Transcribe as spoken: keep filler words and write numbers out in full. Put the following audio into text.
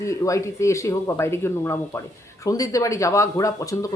ওয়াইটিতে এসে হোক বা বাইরে গিয়ে নোংরামো করে। সন্দীপদের বাড়ি যাওয়া ঘোরা পছন্দ।